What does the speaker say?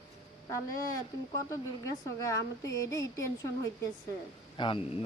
তাহলে তুমি কত দূর গেছো গা? আমার তো এটাই টেনশন হইতেছে। এখন।